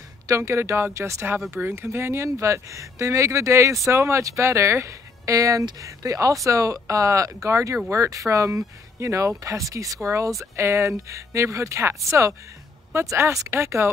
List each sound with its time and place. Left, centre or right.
0.3 s speech: right